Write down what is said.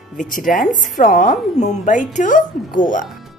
which runs from Mumbai to Goa.